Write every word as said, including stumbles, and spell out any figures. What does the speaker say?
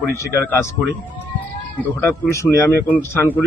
পরিচিকার কাজ করি, কিন্তু হঠাৎ করে শুনি আমি এখন স্নান করি।